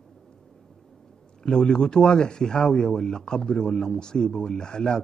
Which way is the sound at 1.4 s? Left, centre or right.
Left.